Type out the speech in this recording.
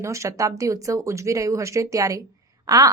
શતાબ્દી ઉત્સવ ઉજવી રહ્યું હશે ત્યારે આ.